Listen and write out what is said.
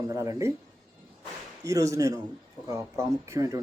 వందనాలండి. ఈరోజు నేను ఒక ప్రాముఖ్యమైనటువంటి